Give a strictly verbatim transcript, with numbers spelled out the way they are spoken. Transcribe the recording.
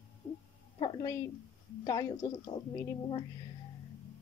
Partly, Daniel doesn't love me anymore.